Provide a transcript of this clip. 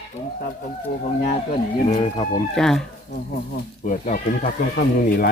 ผมทรัพย์ของปูของยาตัวนี้อยู่นี่ ครับผม จ้า โอ้โห เปิดแล้วคุ้มทรัพย์คุ้มค่ำอยู่นี่หลาย